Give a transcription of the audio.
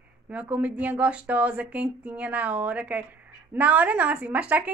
Uma comidinha gostosa, quentinha na hora. Na hora não, assim, mas tá quentinha.